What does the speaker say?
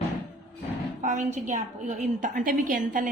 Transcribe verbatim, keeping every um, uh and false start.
పావించి గ్యాప్ ఇగో ఇంత, అంటే మీకు ఎంత.